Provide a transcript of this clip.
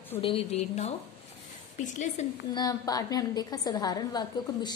Today we read now. पिछले part में हमने देखा साधारण वाक्यों को।